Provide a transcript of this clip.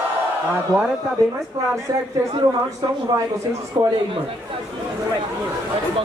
Agora tá bem mais claro, certo? Terceiro round só um vai, vocês escolhem aí, mano.